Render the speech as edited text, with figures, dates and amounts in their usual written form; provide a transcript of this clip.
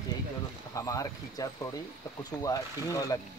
यही जो हमार खींचा थोड़ी तो कुछ हुआ ठीक लगी।